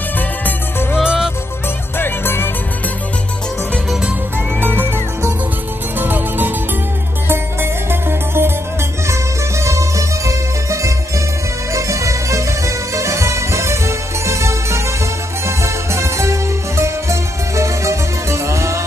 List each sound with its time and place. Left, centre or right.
0.9 s music: centre
2.0 s music: left
4.6 s music: right
9.7 s music: right